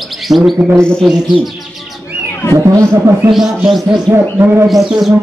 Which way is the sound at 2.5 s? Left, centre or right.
Right.